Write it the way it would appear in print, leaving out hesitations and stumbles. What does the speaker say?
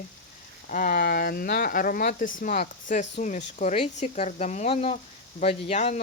На аромат і смак це суміш кориці, кардамону, бадьяну.